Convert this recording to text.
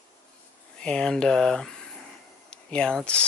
And yeah, that's